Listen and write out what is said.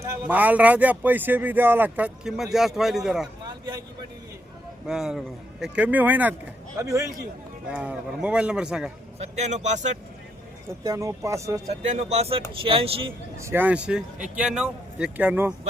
माल राहू द्या, पैसे बी द्यावा लागतात. किंमत जास्त व्हायली जरा. माल बी आहे की पाटील. बरं बरं, काही कमी होईनात का? कमी होईल की. बरं बरं, मोबाईल नंबर सांगा. 9765. 9765. 976586. 86. 91. 91.